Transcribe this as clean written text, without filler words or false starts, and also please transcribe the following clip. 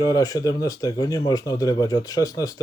XVII nie można odrywać od XVI.